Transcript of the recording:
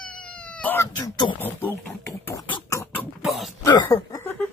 Bastard.